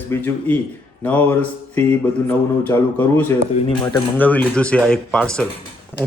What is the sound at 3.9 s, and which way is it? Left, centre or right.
A man's voice, centre.